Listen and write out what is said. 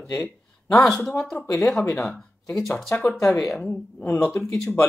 যে না, শুধুমাত্র পেলে হবে না, এটাকে চর্চা করতে হবে এবং নতুন কিছু।